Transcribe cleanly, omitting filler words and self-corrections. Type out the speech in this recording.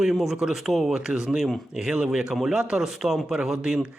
Використовувати з ним гелевий акумулятор 100 Ах.